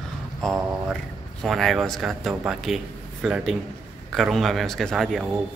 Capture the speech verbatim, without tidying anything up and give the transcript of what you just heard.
और फ़ोन आएगा उसका, तो बाकी फ्लर्टिंग करूँगा मैं उसके साथ या वो।